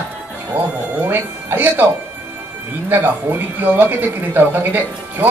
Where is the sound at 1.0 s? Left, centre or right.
Right.